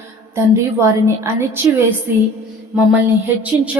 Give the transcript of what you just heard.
తండ్రి, వారిని అణిచివేసి మమ్మల్ని హెచ్చించ.